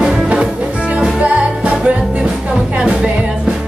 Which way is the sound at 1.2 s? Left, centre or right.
Right.